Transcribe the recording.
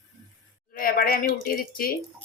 এবারে আমি উল্টিয়ে দিচ্ছি।